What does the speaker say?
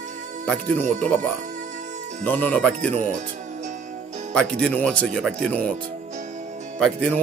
Pa kite nou wont non, papa. Non, non, non, pa kite nou wont. Pa kite nou wont, Senyè, pa kite nou wont. Pa kite nou.